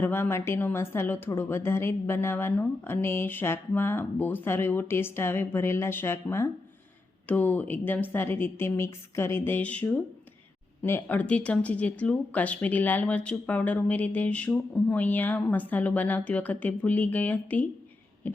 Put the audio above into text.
ભરવા માટેનો મસાલો થોડો વધારે જ બનાવવાનો અને શાકમાં બહુ સારો એવો ટેસ્ટ આવે ભરેલા શાકમાં. તો એકદમ સારી રીતે મિક્સ કરી દઈશું ને અડધી ચમચી જેટલું કાશ્મીરી લાલ મરચું પાવડર ઉમેરી દઈશું. હું અહીંયા મસાલો બનાવતી વખતે ભૂલી ગઈ હતી.